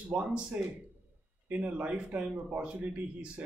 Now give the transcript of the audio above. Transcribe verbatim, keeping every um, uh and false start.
Once a in a lifetime opportunity, he said.